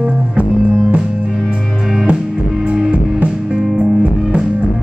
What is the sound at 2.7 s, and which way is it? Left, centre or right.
Music, right.